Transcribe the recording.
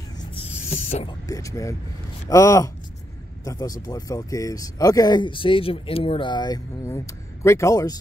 Son of a bitch, man. Oh, that was the Bloodfell Caves. Okay, Sage of Inward Eye. Great colors.